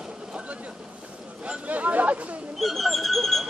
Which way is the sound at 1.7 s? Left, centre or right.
Right.